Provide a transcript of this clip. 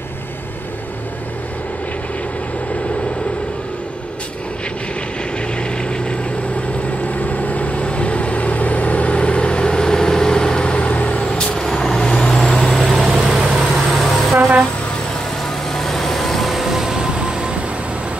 (no speech)